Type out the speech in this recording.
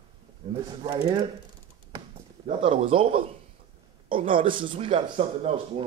And this is right here. Y'all thought it was over? Oh no, we got something else going